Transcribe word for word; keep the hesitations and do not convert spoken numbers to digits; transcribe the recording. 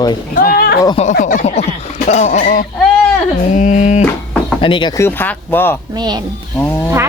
ยโอ้โอ้โอ้โอ้อืมอันนี้ก็คือพักบ่ แม่น อ๋อ ผัก.